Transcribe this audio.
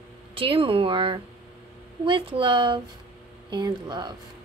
Do more with love and love.